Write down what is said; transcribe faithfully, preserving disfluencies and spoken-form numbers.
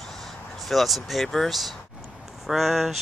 Fill out some papers. Fresh.